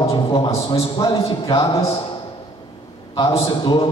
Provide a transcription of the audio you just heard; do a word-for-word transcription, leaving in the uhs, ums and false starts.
De informações qualificadas para o setor.